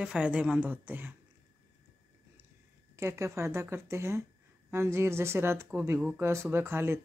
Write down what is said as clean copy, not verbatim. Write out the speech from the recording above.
फ़ायदेमंद होते हैं। क्या क्या फ़ायदा करते हैं अंजीर? जैसे रात को भिगो कर सुबह खा लेते।